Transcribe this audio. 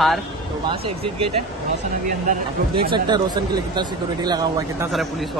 बाहर, तो वहाँ से एग्जिट गेट है। रोशन अभी अंदर, आप लोग देख सकते हैं रोशन के लिए कितना सिक्योरिटी लगा हुआ है, कितना सारा पुलिस।